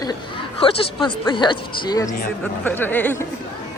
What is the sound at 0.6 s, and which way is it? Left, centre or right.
Speech, centre.